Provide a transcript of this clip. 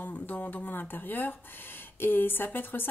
dans mon intérieur. Et ça peut être ça.